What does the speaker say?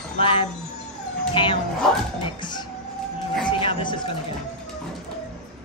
Lab hound mix. Let's see how this is going to go.